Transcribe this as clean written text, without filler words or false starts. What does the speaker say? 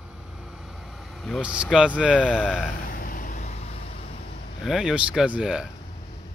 吉和。吉和。